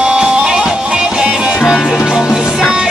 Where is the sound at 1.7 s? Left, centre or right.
Centre.